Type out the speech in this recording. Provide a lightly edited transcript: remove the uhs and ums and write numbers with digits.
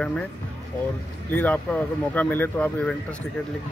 हमें। और प्लीज़ आपका अगर मौका मिले तो आप Juventus cricket league.